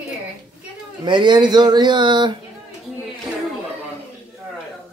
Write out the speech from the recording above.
Marianne is over here.